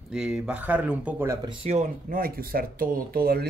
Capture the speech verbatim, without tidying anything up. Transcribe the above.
eh, bajarle un poco la presión. No hay que usar todo, todo al